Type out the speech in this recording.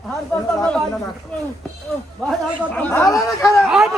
আর করতাম না ভাই। ভাই, আর করতাম না। আরে।